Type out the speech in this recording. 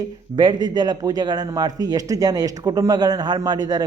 ಬೇಡದಿದ್ದೆಲ್ಲ ಪೂಜೆಗಳನ್ನು ಮಾಡಿಸಿ ಎಷ್ಟು ಜನ ಎಷ್ಟು ಕುಟುಂಬಗಳನ್ನು ಹಾಳು ಮಾಡಿದ್ದಾರೆ.